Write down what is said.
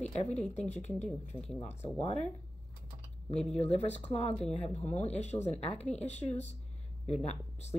The everyday things you can do: drinking lots of water. Maybe your liver's clogged and you're having hormone issues and acne issues. You're not sleeping.